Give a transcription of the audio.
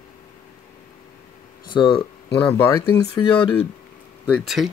So when I buy things for y'all, dude, they take